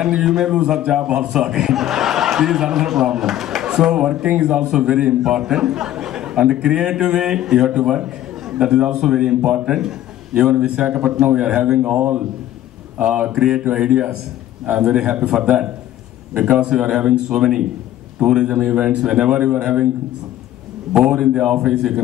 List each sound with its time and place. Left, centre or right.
0.0 s a man's voice: centre
12.0 s a man's voice: right
13.3 s a man's voice: centre
15.2 s a man's voice: centre
16.5 s a man's voice: centre
20.9 s a man's voice: centre